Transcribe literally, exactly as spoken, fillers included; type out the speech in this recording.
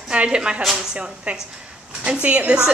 And I'd hit my head on the ceiling. Thanks. And see, this.